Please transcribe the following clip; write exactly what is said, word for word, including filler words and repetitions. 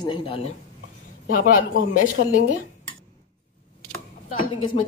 नहीं डालें। यहाँ पर आलू को हम मैश कर लेंगे। अब डाल देंगे इसमें।